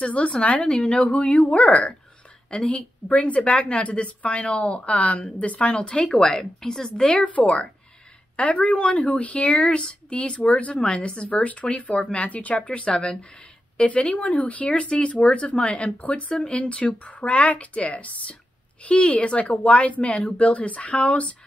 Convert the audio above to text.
Says, listen, I don't even know who you were. And he brings it back now to this final takeaway. He says, therefore, everyone who hears these words of mine, this is verse 24 of Matthew chapter 7, if anyone who hears these words of mine and puts them into practice, he is like a wise man who built his house